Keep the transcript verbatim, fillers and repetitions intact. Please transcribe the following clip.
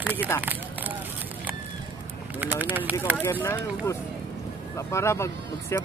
Ini kita. Kalau ini di kau game na ubus. Para mag magsiap.